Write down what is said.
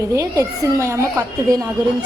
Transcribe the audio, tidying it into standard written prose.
ఇది తెచ్చింది మా అమ్మ కొత్తది నా గురించి.